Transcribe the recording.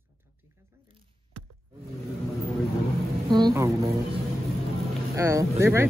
So I'll talk to you guys later. Oh, they're right.